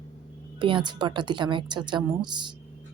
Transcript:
পেঁয়াজ বাটা দিলাম 1 চা চামচ।